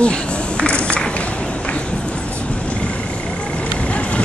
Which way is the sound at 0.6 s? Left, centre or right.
Left.